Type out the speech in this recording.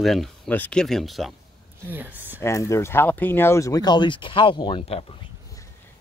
Then let's give him some. Yes. And there's jalapenos, and we call these cowhorn peppers.